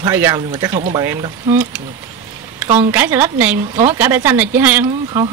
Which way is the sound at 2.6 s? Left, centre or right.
Centre.